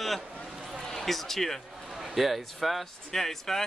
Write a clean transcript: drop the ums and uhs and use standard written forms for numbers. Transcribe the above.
He's a cheetah. Yeah, he's fast. Yeah, he's fast.